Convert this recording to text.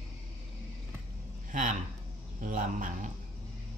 Hàm là mặn.